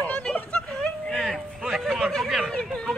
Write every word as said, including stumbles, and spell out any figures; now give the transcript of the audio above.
Hey, Blake, come on, go get it. Go.